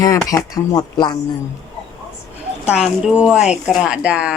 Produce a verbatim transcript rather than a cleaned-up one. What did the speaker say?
ห้าแพ็คทั้งหมดลังหนึ่ง ตามด้วยกระดา